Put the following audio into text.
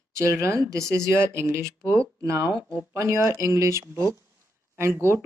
Children, this is your English book. Now open your English book and go